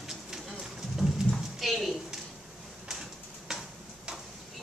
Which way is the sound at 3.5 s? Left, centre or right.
Centre.